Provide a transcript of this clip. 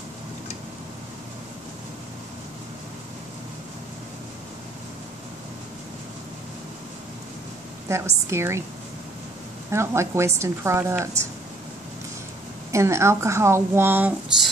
That was scary. I don't like wasting product. And the alcohol won't.